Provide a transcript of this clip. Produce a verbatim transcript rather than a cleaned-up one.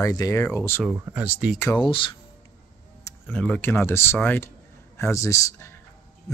Right there also has decals, and then looking at the side, has this.